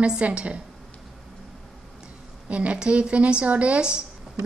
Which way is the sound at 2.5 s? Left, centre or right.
Right.